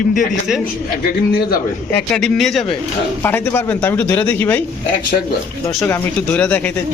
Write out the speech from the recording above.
ডিম দিয়ে দিছে। একটা ডিম নিয়ে যাবে। একটা ডিম নিয়ে যাবে, পাঠাইতে পারবেন তো? আমি একটু ধরে দেখি ভাই। 100 একবার। দর্শক আমি একটু ধরে দেখাইতে।